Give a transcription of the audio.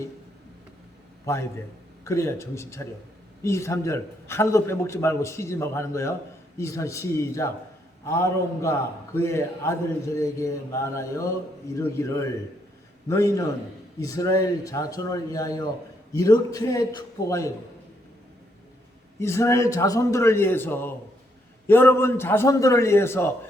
봐야 돼. 그래야 정신 차려. 23절 하나도 빼먹지 말고 쉬지 말고 하는 거예요. 23 시작. 아론과 그의 아들들에게 말하여 이르기를 너희는 이스라엘 자손을 위하여 이렇게 축복하여, 이스라엘 자손들을 위해서, 여러분 자손들을 위해서.